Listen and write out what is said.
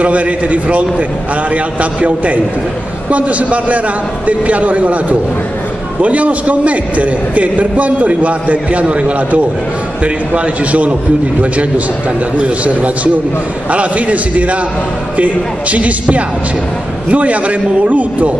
Troverete di fronte alla realtà più autentica quando si parlerà del piano regolatore. Vogliamo scommettere che per quanto riguarda il piano regolatore, per il quale ci sono più di 272 osservazioni, alla fine si dirà che ci dispiace, noi avremmo voluto